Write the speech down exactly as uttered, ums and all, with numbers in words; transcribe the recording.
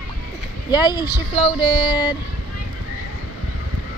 Yeah, she floated.